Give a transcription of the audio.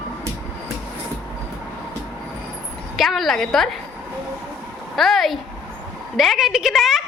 কেমন লাগে তোর? এই দেখ, এইদিকে দেখ।